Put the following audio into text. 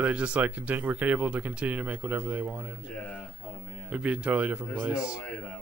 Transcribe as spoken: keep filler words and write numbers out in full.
They just like continue, were able to continue to make whatever they wanted. Yeah. Oh man. It'd be a totally different place. There's no way that.